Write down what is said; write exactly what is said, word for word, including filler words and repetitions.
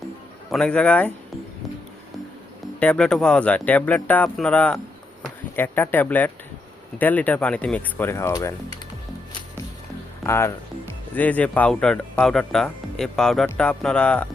অনেক জায়গায় ট্যাবলেটও পাওয়া যায়। ট্যাবলেটটা আপনারা একটা ট্যাবলেট দেড় লিটার পানিতে মিক্স করে খাওয়াবেন। আর যে যে পাউডার পাউডারটা এই পাউডারটা আপনারা।